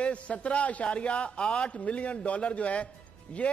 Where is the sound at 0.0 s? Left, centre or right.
Left.